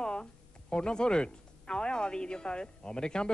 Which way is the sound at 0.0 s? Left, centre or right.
Centre.